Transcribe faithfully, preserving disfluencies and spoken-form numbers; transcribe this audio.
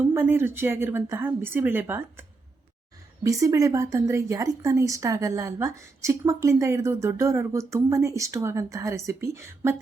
ತುಂಬಾ ರುಚಿಯಾಗಿರುವಂತಹ ಬಿಸಿಬೇಳೆಬಾತ್. ಬಿಸಿಬೇಳೆಬಾತ್ ಅಂದರೆ ಯಾರಿಗೆ ತಾನೇ ಇಷ್ಟ ಆಗಲ್ಲ ಅಲ್ವಾ? ಚಿಕ್ಕ ಮಕ್ಕಳಿಂದ ಹಿಡಿದು ದೊಡ್ಡೋರವರೆಗೂ ತುಂಬಾ ಇಷ್ಟವಾದಂತಹ ರೆಸಿಪಿ. ಮತ್ತು.